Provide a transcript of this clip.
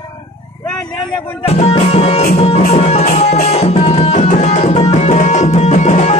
ले ले।